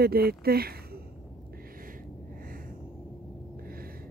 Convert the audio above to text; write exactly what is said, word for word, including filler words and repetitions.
Vedete.